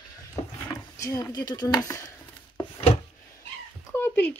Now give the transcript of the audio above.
Где тут у нас капельки?